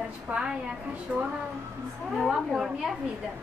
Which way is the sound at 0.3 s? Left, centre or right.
Right.